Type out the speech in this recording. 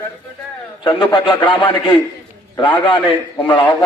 చందుపట్ల గ్రామానికి రాగానే మమ్మల్ని.